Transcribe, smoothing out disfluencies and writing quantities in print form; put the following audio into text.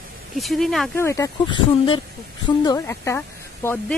কিছুদিন আগেও এটা খুব সুন্দর সুন্দর একটা পদ্মের।